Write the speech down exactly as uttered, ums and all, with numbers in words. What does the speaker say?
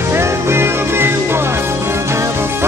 And we'll be one. We'll have a